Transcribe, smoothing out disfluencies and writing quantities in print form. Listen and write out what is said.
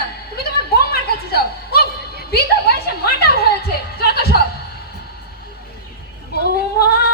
তুমি তোমার বৌমার কাছে যাও। উফ, বৃদ্ধ বয়সে মাটাও হয়েছে যত সব। বৌমা।